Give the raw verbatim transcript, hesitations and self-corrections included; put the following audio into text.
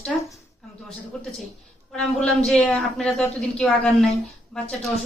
আমি তোমার সাথে করতে চাই। পরে আমি বললাম যে আপনারা তো এতদিন কেউ আগান নাই, বাচ্চাটা অসুস্থ।